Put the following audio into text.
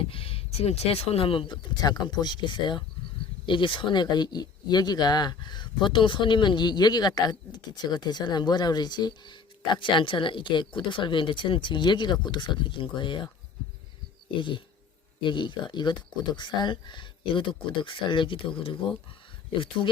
지금 제 손 한번 잠깐 보시겠어요? 여기 손에가 여기가 보통 손이면 여기가 딱 이렇게 저거 되잖아. 뭐라 그러지? 딱지 않잖아. 이게 꾸덕살병인데 저는 지금 여기가 꾸덕살병인 거예요. 여기 이것도 꾸덕살, 이것도 꾸덕살, 여기도 그리고 여기 두 개.